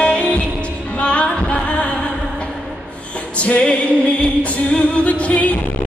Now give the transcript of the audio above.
Change my life. Take me to the King.